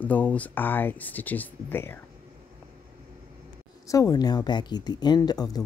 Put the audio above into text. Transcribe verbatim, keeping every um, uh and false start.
those eye stitches there. So we're now back at the end of the